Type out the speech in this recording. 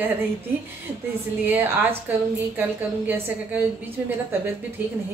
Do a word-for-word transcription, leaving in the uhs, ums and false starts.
रह रही थी, तो इसलिए आज करूँगी कल करूँगी ऐसे करके बीच में मेरा तबीयत भी ठीक नहीं।